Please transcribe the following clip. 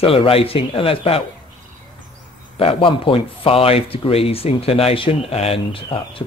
Accelerating, and that's about 1.5 degrees inclination and up to